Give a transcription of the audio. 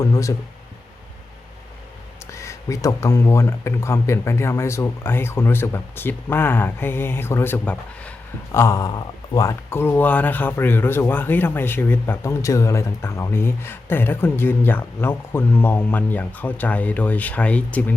คุณรู้สึก วิตกกังวลเป็นความเปลี่ยนแปลงที่ทำให้คุณรู้สึกแบบคิดมากให้คุณรู้สึกแบบ หวาดกลัวนะครับ หรือรู้สึกว่าเฮ้ยทำไมชีวิตแบบต้องเจออะไรต่างๆ เหล่านี้ แต่ถ้าคุณยืนหยัดแล้วคุณมองมันอย่างเข้าใจโดยใช้จิตวิญ